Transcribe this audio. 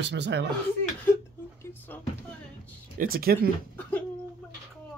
Christmas, Isla. Thank you so much. It's a kitten. Oh my god.